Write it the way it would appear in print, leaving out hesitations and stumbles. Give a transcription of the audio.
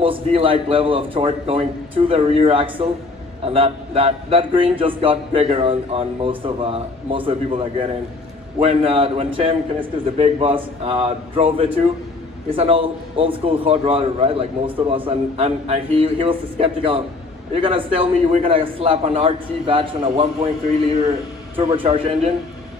Almost V-like level of torque going to the rear axle, and that green just got bigger on most of the people that get in. When Tim Kuniskis, the big boss, drove the two, he's an old school hot rodder, right? Like most of us, and he was skeptical. You're gonna tell me we're gonna slap an RT badge on a 1.3 liter turbocharged engine?